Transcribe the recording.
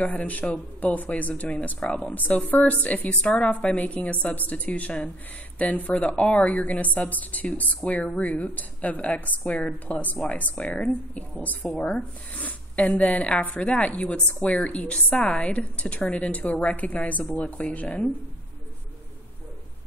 Go ahead and show both ways of doing this problem. So first, if you start off by making a substitution, then for the r, you're going to substitute square root of x squared plus y squared equals 4. And then after that, you would square each side to turn it into a recognizable equation.